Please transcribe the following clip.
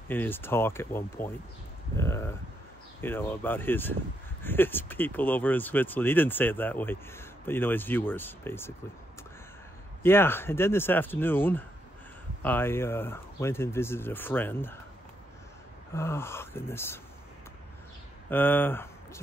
In his talk at one point, you know, about his people over in Switzerland. He didn't say it that way, but, you know, his viewers, basically. Yeah, and then this afternoon, I went and visited a friend. Oh, goodness. It's a